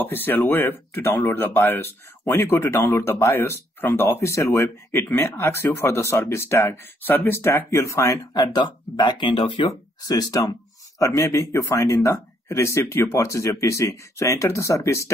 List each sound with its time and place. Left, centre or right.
0.0 s speech: left
8.3 s speech: left
10.0 s speech: left
11.0 s speech: left